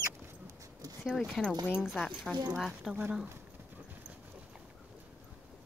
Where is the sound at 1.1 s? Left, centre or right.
Centre.